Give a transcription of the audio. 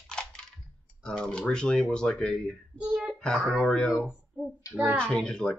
Originally it was like a half an Oreo, and they changed it to like